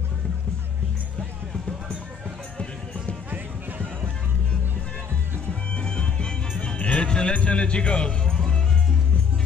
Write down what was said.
Échenle, échenle, chicos.